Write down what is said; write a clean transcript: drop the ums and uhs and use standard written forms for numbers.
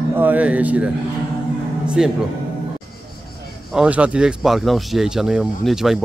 Aia e ieșire. Simplu. Am și la T-Rex Park, dar nu știu ce e aici, nu e ceva important.